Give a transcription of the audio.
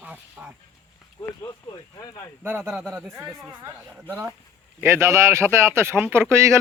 দাঁড়া দাঁড়া দাঁড়া, দিচ্ছি দিচ্ছি দিচ্ছি, দাঁড়া দাঁড়া। এ দাদার সাথে এত সম্পর্ক হয়ে গেল।